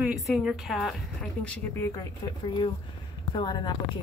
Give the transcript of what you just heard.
Senior Cat. I think she could be a great fit for you. Fill out an application.